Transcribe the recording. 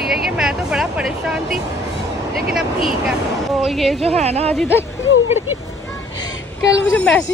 ये मैं तो बड़ा परेशान थी, लेकिन अब ठीक है। तो ये जो है ना आज इधर घूम रही, कल मुझे मैसेज।